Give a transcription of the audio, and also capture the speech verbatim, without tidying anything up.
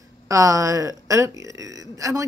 Uh, I don't, I'm like,